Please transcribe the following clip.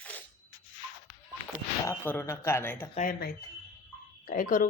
का करू ना का नाही तर काय माहीत. काय करू?